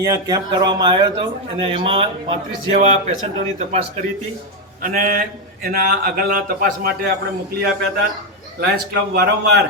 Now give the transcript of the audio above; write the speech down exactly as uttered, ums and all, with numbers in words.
અહીંયા કેમ્પ કરવામાં આવ્યો હતો અને એમાં પાંત્રીસ જેવા પેશન્ટોની તપાસ કરી હતી અને એના આગળના તપાસ માટે આપણે મોકલી આપ્યા હતા. લાયન્સ ક્લબ વારંવાર.